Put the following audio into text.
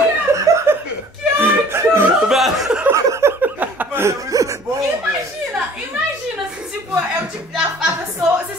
Que ódio! Mano, é muito bom. Imagina se tipo, é o tipo, a pessoa, vocês